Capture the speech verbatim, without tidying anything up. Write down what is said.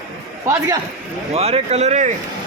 पाच घ्या. वारे कलर आहे.